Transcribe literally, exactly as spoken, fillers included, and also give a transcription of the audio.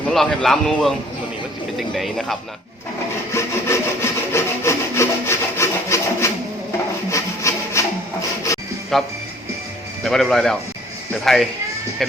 มาลองเห็ดล้ำนูเบิงมันนี้มันจะเป็นจังไดนะครับนะ ครับ แต่ว่าเรียบร้อยแล้วไม้ไผ่เห็ด